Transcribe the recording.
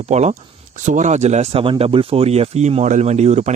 போகலாம். சுவராஜில் 744 FE model வண்டி விற்பனை.